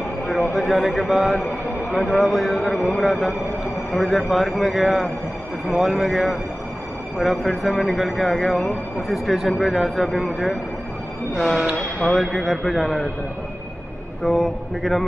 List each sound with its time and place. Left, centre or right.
0.3 s speech: centre
14.2 s speech: centre